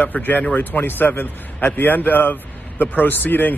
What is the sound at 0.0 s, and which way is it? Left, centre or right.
A man's voice, left.